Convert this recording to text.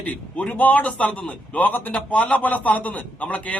ഒരുപാട് സ്ഥലത്തുനിന്ന്, ലോകത്തിന്റെ പല പല സ്ഥലത്തുനിന്ന് നമ്മളെ.